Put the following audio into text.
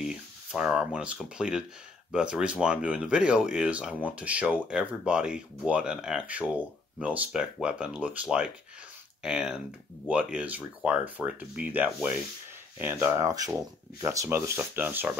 Firearm when it's completed. But the reason why I'm doing the video is I want to show everybody what an actual MilSpec weapon looks like and what is required for it to be that way. And I actually got some other stuff done. Sorry.